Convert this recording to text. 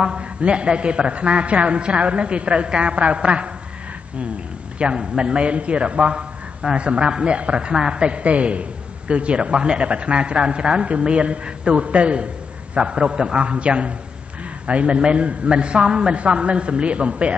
អ្នកដែលគេប្រាថ្នាច្រើនច្រើនហ្នឹងគេត្រូវការប្រើប្រាស់អញ្ចឹងមិនមែនជារបស់សម្រាប់អ្នកប្រាថ្នាតិចទេគឺជារបស់អ្នកដែលប្រាថ្នាច្រើនច្រើនគឺមានទូទៅសពគ្រប់ទាំងអស់អញ្ចឹងហើយមិនមែនមិនសមនឹងសម្លៀកបំពាក់។